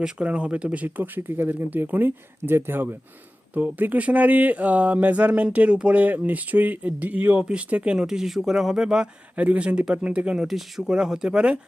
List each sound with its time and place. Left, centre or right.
0.0 s speech: centre